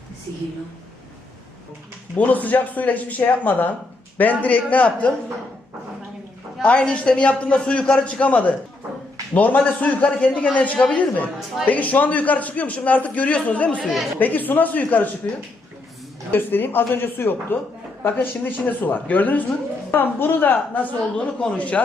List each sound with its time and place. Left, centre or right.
2.1 s a man's voice: left
6.6 s a man's voice: left
16.3 s a man's voice: left
21.2 s a man's voice: centre